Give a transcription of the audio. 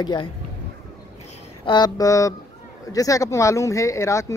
गया है। अब जैसे आपको मालूम है, इराक में।